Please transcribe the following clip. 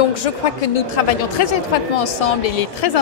Donc je crois que nous travaillons très étroitement ensemble. Il est très